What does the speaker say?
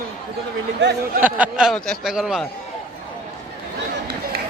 চেষ্টা করবা।